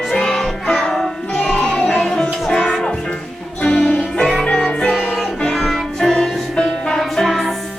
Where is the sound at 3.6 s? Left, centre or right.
Left.